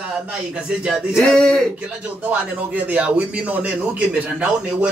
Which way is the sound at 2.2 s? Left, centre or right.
Centre.